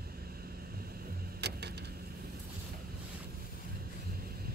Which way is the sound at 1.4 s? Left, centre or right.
Right.